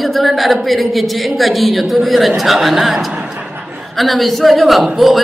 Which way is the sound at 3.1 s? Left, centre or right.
Right.